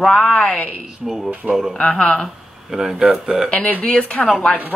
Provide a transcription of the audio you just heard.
Right. Smoother flow though. Uh-huh. It ain't got that. And it is kind of like